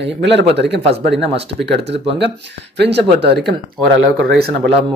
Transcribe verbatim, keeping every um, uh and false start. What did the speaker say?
மில்லரை பொறுத்த வரைக்கும் first பேட்டிங்னா must big எடுத்துட்டு போங்க. ஃபின்ச்சை பொறுத்த வரைக்கும் ஓரளவுக்கு ரீசனபிளாக.